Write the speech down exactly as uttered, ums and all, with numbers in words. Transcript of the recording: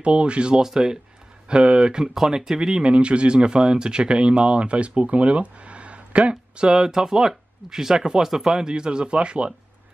She's lost her, her con- connectivity, meaning she was using her phone to check her email and Facebook and whatever. Okay, so tough luck. She sacrificed the phone to use it as a flashlight.